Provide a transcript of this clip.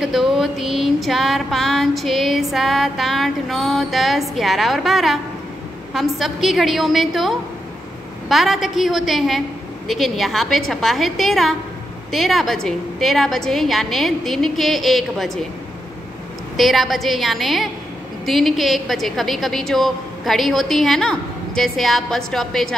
2, 3, 4, 5, 6, 7, 8, 9, 10, 11 और 12। हम सबकी घड़ियों में तो 12 तक ही होते हैं, लेकिन यहाँ पे छपा है 13। 13 बजे, 13 बजे यानी दिन के 1 बजे। 13 बजे यानी दिन के 1 बजे। कभी कभी जो घड़ी होती है ना, जैसे आप बस स्टॉप पे।